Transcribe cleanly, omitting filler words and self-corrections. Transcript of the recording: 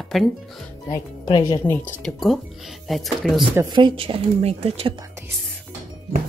Happened, like pressure needs to go. Let's close the fridge and make the chapatis.